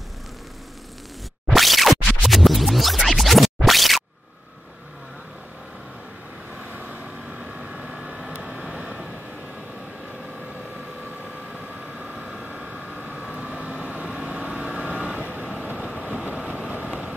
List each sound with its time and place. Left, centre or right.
1.5 s scratch: centre
6.6 s vehicle: right
11.5 s a sound: right
12.5 s vehicle: centre
15.8 s vehicle: centre
16.7 s vehicle: right